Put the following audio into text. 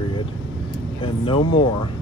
And no more.